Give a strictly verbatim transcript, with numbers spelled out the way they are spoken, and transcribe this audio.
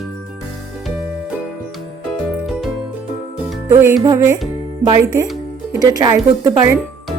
তো এইভাবে বাড়িতে এটা ট্রাই করতে পারেন।